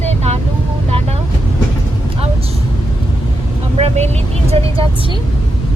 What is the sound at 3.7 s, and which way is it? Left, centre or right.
Speech, centre.